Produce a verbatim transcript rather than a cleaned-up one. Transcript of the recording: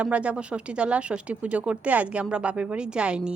আমরা যাব ষষ্ঠীতলা ষষ্ঠী পুজো করতে। আজকে আমরা বাপের বাড়ি যাইনি।